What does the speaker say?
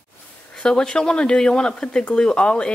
So what you'll want to do, you'll want to put the glue all